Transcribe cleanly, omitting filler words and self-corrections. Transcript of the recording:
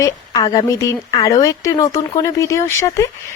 আগামী দিন আরও একটি নতুন কোনো ভিডিওর সাথে।